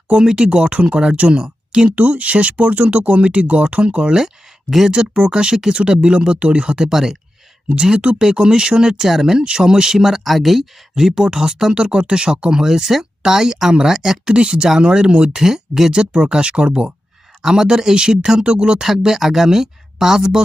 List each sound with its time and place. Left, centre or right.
0.1 s speech: centre
2.0 s speech: right; by 7.2 s centre
7.7 s speech: right
18.8 s speech: centre